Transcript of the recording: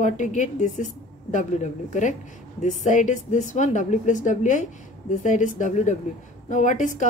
What you get? This is WW, correct? This side is this one, W plus Wi, this side is WW. Now what is